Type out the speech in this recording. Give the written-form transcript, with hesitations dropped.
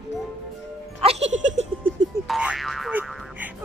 Ay!